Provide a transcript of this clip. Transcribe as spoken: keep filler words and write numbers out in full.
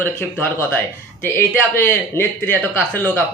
ক্ষিপ্ত হওয়ার কথাই। তো এইটা আপনি নেত্রী এত কাছের লোক।